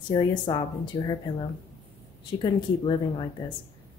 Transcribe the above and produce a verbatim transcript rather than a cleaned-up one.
Celia sobbed into her pillow. She couldn't keep living like this.